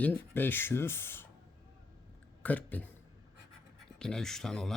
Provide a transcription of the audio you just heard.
540 bin. Yine 3 tane olan.